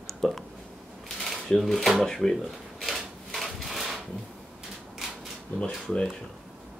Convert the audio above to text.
But shouldn't lose so much weight. Not much flesh.